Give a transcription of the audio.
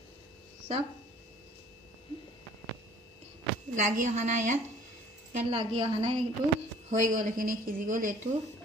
চাওক, লাগি অহা নাই, ইয়াত লাগি অহা নাই। এইটো হৈ গ'ল, এইখিনি সিজি গ'ল এইটো।